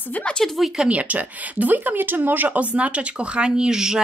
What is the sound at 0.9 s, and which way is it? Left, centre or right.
Speech, right.